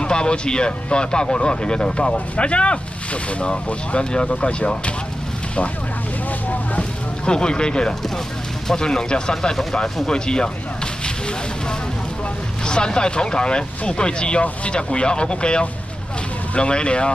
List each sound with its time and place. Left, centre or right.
0.0 s speech: left
6.8 s a sound: left
8.6 s speech: centre
12.6 s speech: left